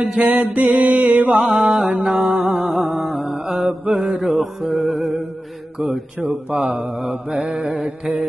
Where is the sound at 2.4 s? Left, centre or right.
Centre.